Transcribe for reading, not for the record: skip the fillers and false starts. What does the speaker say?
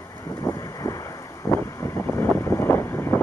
(no speech)